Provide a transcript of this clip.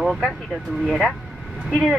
Boca si lo tuviera. Tire.